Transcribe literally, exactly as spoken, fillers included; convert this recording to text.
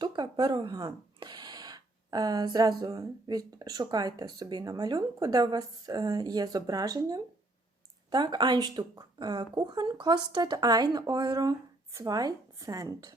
Штука пирога. Е, Зразу від- шукайте собі на малюнку, де у вас е, є зображення. Так, ein Stück е, Kuchen kostet ein Euro zwei Cent.